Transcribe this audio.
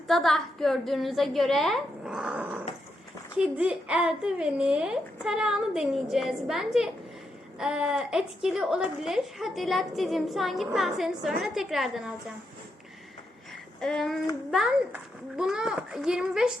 Da gördüğünüze göre kedi eldiveni tarağını deneyeceğiz. Bence etkili olabilir. Hadi Latte'cim sen git, ben seni sonra tekrardan alacağım. Ben bunu 25